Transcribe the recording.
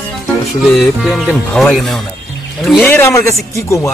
আসলে প্রেম টেম ভালো লাগে না ওনার, মানে মেয়ের আমার কাছে কি কমু।